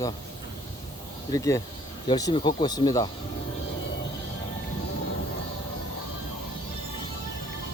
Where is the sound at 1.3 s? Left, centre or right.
Centre.